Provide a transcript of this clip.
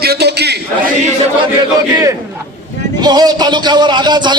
घेतो की मोहोळ तालुक्यावर आघात झाले.